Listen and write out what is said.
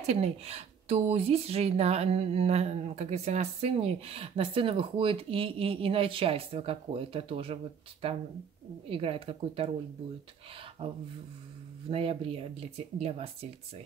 То здесь же, как говорится, на сцену выходит и начальство какое-то тоже, вот там играет какую-то роль будет в ноябре для вас, тельцы.